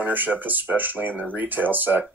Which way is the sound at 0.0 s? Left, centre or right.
Right.